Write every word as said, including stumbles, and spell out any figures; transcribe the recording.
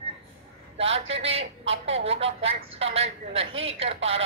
चाह के भी आपको vote of thanks का मैं नहीं कर पा रहा।